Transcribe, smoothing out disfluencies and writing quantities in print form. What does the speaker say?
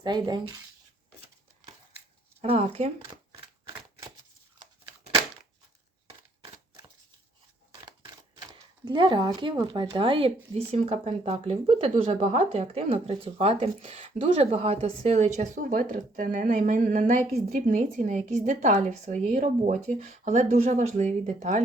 Цей день. Раки. Для раків випадає вісімка пентаклів. Будьте дуже багато і активно працювати, дуже багато сили, часу витратити на якісь дрібниці, на якісь деталі в своїй роботі, але дуже важливі деталі.